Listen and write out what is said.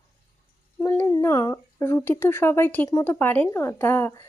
বললেন, না, রুটি তো সবাই ঠিক মতো পারে না, তা।